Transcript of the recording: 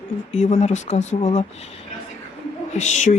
І вона розказувала, що